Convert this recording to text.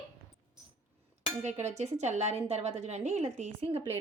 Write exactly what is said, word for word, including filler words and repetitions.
ఇంకా ఇక్కడ వచ్చేసి చల్లారిన తర్వాత చూడండి, ఇలా తీసి ఇంకా ప్లేట్.